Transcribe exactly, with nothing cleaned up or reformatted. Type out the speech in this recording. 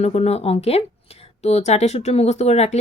কোনো অঙ্কে। তো চার্টের সূত্র মুখস্থ করে রাখলে।